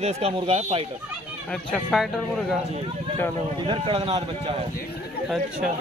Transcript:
इसका मुर्गा है फाइटर। अच्छा, फाइटर मुर्गा। जी। चलो। इधर कड़कनाथ बच्चा है। अच्छा।